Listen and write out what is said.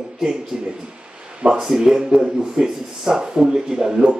Kenki neti. Maxilender, yu fesi safu leki da lobi.